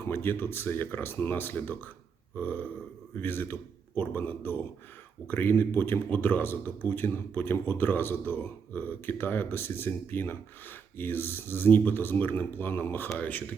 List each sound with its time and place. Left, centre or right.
0.0 s a man's voice: left